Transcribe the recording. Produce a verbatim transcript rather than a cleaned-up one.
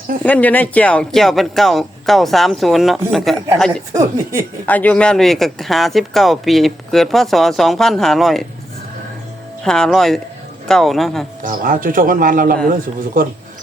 เงินอยู่ในแก้วแก้วเป็นเก้าเก้าสามศูนย์เนาะแล้วก็อายุ อายุแม่ลุยก็ห้าสิบเก้าปี เกิดพศสองพันห้าร้อย ห้าร้อยเก้าเนาะค่ะ ครับเอาโชคๆมันๆเราเราเรื่องสุขสุขคน